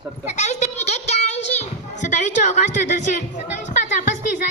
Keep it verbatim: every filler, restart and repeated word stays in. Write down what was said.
सत्तावीस त्रिक एक्क्याऐंशी. सत्तावीस चौक अठ्ठ्याहत्तरशे. सत्तावीस पाच पस्तीस.